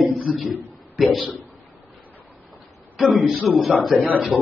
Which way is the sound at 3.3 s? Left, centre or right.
Centre.